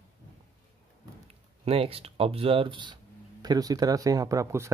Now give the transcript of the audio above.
Next observes, फिर उसी तरह से यहाँ पर आपको।